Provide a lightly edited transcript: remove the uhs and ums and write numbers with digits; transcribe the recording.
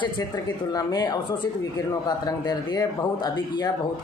क्षेत्र की तुलना में अवशोषित विकिरणों का तरंग दैर्ध्य बहुत अधिक या बहुत।